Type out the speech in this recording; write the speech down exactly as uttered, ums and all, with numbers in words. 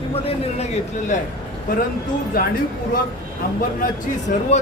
मध्ये निर्णय घेतलेला आहे, परंतु जाणीवपूर्वक अंबरनाथची सर्व.